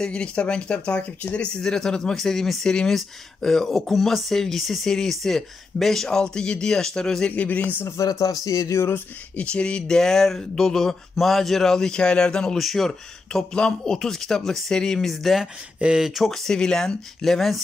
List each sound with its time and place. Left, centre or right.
0.0 s speech: centre
7.2 s speech: left
8.0 s speech: left
8.6 s a sound: left
9.4 s speech: left
9.8 s speech: centre
12.5 s speech: centre
15.8 s speech: centre
16.2 s speech: centre